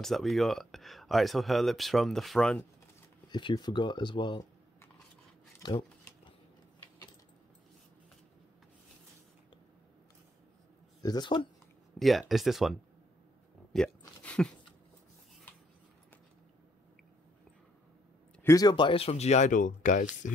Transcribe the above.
That we got. Alright, so her lips from the front, if you forgot as well. Oh. Is this one? Yeah, it's this one. Yeah. Who's your bias from (G)I-DLE, guys?